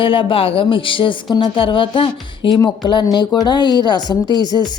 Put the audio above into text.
ఇలా బాగా మిక్స్ చేసుకున్న తర్వాత ఈ ముక్కలన్నీ కూడా ఈ రసం తీసేసి.